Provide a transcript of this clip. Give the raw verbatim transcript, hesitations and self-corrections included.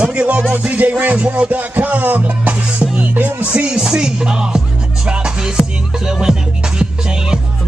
Don't forget log on D J Rams World dot com. M C C. Uh, I drop this in the club when I be DJing.